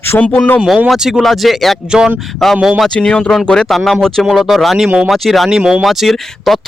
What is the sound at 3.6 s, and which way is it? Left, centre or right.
Speech, centre.